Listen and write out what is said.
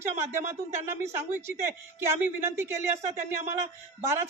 माध्यमातून त्यांना मी सांगू इच्छिते की आम्ही विनंती केली असता त्यांनी आम्हाला 12.